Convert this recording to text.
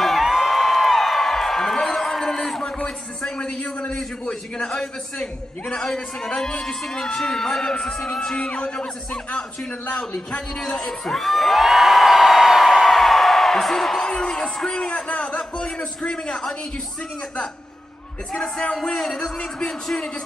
And the way that I'm going to lose my voice is the same way that you're going to lose your voice. You're going to oversing. You're going to oversing. I don't need you singing in tune. My job is to sing in tune. Your job is to sing out of tune and loudly. Can you do that, Ipswich? You see the volume that you're screaming at now? That volume you're screaming at, I need you singing at that. It's going to sound weird. It doesn't need to be in tune. It just